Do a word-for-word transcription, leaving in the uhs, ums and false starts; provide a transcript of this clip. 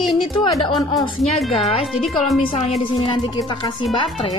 Ini tuh ada on off-nya guys. Jadi kalau misalnya di sini nanti kita kasih baterai,